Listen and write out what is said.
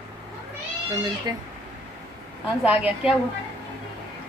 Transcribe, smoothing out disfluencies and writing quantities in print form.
तो मिलते हैं। अंश आ गया, क्या हुआ?